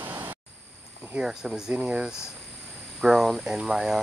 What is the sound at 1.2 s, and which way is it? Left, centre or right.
Speech, centre.